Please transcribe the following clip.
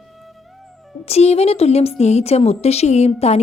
ജീവന് തുല്യം സ്നേഹിച്ച മുത്തശ്ശിയെയും താൻ.